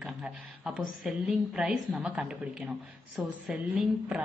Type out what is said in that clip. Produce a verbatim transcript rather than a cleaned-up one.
அப்போ selling price நம்ம கண்டுபிடிக்கணும். So selling.